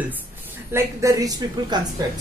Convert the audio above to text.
Like the rich people construct.